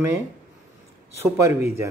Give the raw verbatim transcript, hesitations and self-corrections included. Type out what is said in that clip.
में सुपरविजन।